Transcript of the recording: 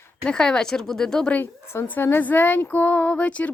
Нехай вечір буде добрий, сонце низенько, вечір.